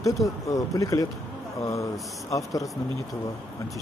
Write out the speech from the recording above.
Это Поликлет, автор знаменитого.